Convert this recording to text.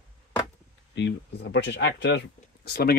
He was a British actor slumming